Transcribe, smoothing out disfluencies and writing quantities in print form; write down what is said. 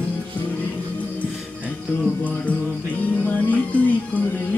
এত বড় বেইমানি তুই করলি।